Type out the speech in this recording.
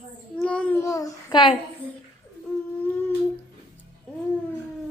काय?